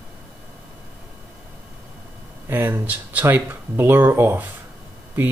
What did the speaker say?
And type blur off,